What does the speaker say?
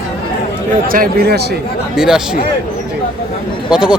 চাই 82। 82। কত?